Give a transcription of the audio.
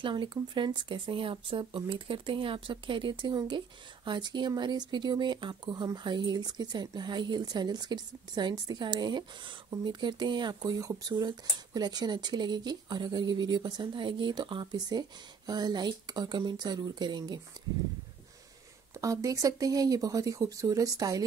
अस्सलाम वालेकुम फ्रेंड्स, कैसे हैं आप सब। उम्मीद करते हैं आप सब खैरियत से होंगे। आज की हमारे इस वीडियो में आपको हम high heel sandals के डिज़ाइंस दिखा रहे हैं। उम्मीद करते हैं आपको ये खूबसूरत कलेक्शन अच्छी लगेगी और अगर ये वीडियो पसंद आएगी तो आप इसे लाइक और कमेंट ज़रूर करेंगे। तो आप देख सकते हैं ये बहुत ही खूबसूरत स्टाइलिश।